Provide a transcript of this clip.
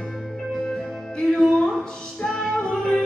It washed out.